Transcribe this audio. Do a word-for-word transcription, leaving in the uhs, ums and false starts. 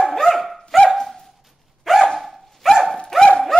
(no speech)